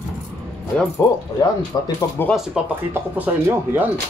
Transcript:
Ayan po, ayan, pati pagbukas, ipapakita ko po sa inyo. Ayan.